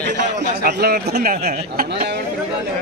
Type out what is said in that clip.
అట్లా పడుతుందా?